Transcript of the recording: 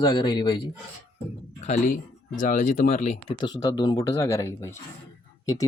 जागा राहिली पाहिजे. खाली जाळं जिथं मारले तिथंसुद्धा 2 बोटं जागा राहिली पाहिजे. हे तीन.